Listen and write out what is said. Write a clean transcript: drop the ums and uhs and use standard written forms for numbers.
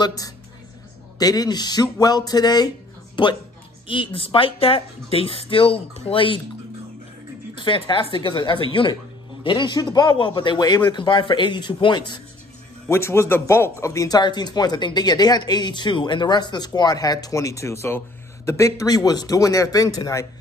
They didn't shoot well today, but despite that, they still played fantastic as a unit. They didn't shoot the ball well, but they were able to combine for 82 points, which was the bulk of the entire team's points. I think they had 82, and the rest of the squad had 22. So the big three was doing their thing tonight.